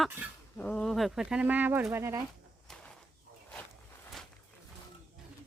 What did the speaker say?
โอ้เพิ่นทันได้มาบ่หรือว่าได